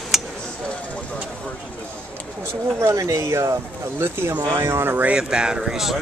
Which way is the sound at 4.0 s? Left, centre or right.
Right.